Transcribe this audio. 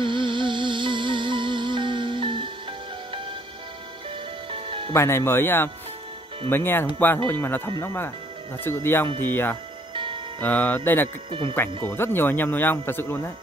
Cái bài này mới nghe hôm qua thôi nhưng mà nó thấm lắm bác ạ. Thật sự đi ong thì đây là cái cùng cảnh của rất nhiều anh em nuôi ong, thật sự luôn đấy.